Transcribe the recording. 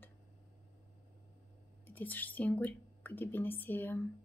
Vedeți și singuri cât de bine se.